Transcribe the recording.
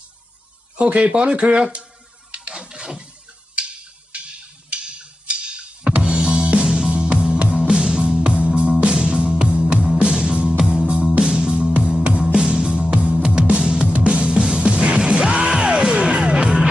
Okay, båndet kører.